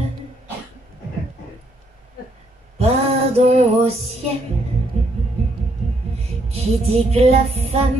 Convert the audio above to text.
Pardon au ciel qui dit que la femme.